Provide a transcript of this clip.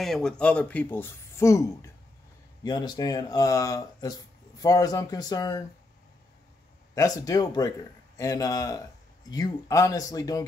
With other people's food. You understand? As far as I'm concerned, that's a deal breaker. And you honestly don't.